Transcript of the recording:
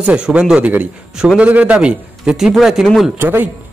শুভেন্দু অধিকারী। শুভেন্দু অধিকারীর দাবি যে ত্রিপুরায় তৃণমূল যতই